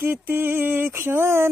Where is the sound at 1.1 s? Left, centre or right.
Right.